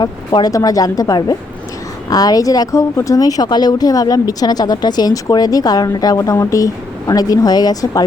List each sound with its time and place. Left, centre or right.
0.0 s speech: left
0.5 s speech: left